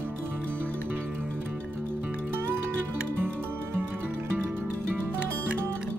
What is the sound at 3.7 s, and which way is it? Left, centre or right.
Music, right.